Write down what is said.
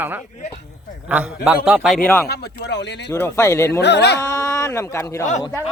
อ่ะบังต่อไปพี่น้อง อยู่ตรงไฟเล่นมุนม้วนนำกันพี่น้องผม